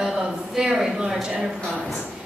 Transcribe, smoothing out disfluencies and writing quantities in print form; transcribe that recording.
Of a very large enterprise.